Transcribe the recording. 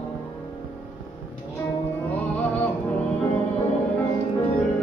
머나먼 길.